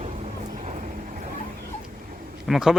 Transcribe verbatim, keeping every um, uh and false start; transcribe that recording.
એમાં ખબર.